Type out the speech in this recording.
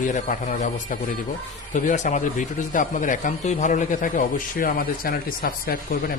কুরিয়ারে পাঠানোর ব্যবস্থা করে দিব। তো ভিউয়ার্স, আমাদের ভিডিওটি যদি আপনাদের একান্তই ভালো লেগে থাকে, অবশ্যই আমাদের চ্যানেলটি সাবস্ক্রাইব করবেন।